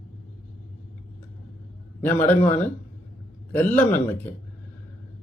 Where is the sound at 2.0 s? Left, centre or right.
Centre.